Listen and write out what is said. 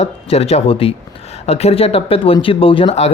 चर्चा होती. अखेरच्या टप्प्यात वंचित बहुजन आघाडी.